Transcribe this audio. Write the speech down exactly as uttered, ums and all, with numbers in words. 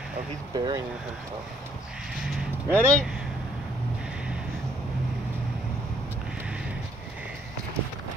Oh, he's burying himself. Ready?